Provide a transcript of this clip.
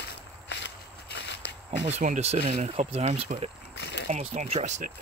Almost wanted to sit in it a couple times, but almost don't trust it.